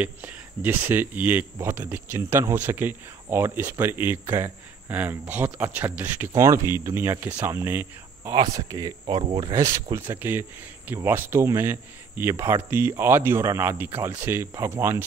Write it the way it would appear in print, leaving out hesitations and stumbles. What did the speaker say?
जिससे ये एक बहुत अधिक चिंतन हो सके और इस पर एक बहुत अच्छा दृष्टिकोण भी दुनिया के सामने आ सके और वो रहस्य खुल सके कि वास्तव में ये भारतीय आदि और अनादिकाल से भगवान।